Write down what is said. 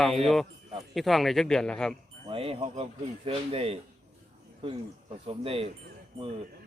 ท้องอยู่ ครับ ที่ท้องได้จักเดือนแล้วครับ ไว้เขาก็เพิ่งเสื่องได้เพิ่งผสมได้มือ